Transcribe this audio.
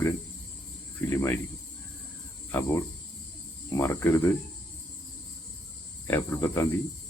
ഫിലിമായിരിക്കും. അപ്പോൾ മറക്കരുത്, ഏപ്രിൽ 10-ാം തീയതി.